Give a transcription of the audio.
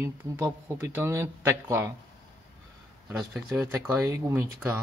Pumpa pochopitelně tekla, respektive tekla její gumička.